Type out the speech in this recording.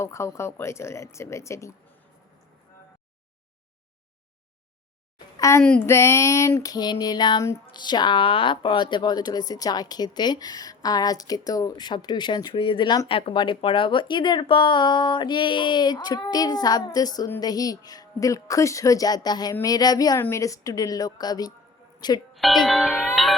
খাও খাও করে চলে যাচ্ছে বেচারি। অ্যান্ড then খেয়ে নিলাম চা, পড়াতে পড়াতে চলে এসেছি চা খেতে। আর আজকে তো সব টিউশন ছড়িয়ে দিলাম, একবারে পড়াবো ঈদের পর। ये छुट्टी शब्द सुनते ही दिल खुश हो जाता है, मेरा भी और मेरे स्टूडेंट लोग का भी। छुट्टी।